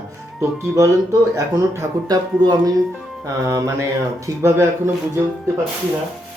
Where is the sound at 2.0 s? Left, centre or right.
Right.